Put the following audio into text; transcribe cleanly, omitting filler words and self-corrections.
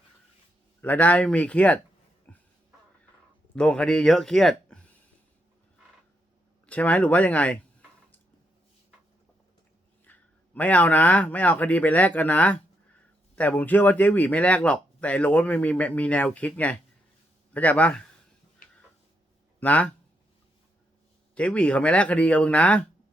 รายได้ไม่มีเครียด โดนคดีเยอะเครียด ใช่ไหมหรือว่ายังไง ไม่เอานะ ไม่เอาคดีไปแลกกันนะ แต่ผมเชื่อว่าเจ๊หวีไม่แลกหรอก แต่โล้นมันมีแนวคิดไงเข้าใจปะนะ เจ๊หวีเขาไม่แลกคดีกับมึงนะ